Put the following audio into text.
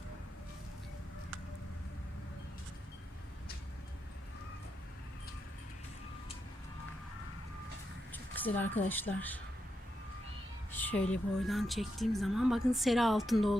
Çok güzel arkadaşlar. Şöyle boydan çektiğim zaman bakın sera altında.